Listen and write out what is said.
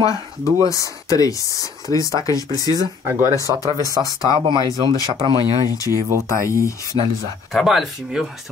Uma, duas, três. Três estacas a gente precisa. Agora é só atravessar as tábuas, mas vamos deixar pra amanhã a gente voltar aí e finalizar. Trabalho, filho meu.